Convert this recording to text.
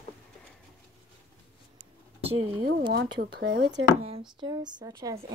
Do you want to play with your hamster, such as